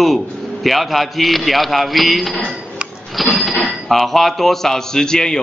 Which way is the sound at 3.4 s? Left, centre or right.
Centre.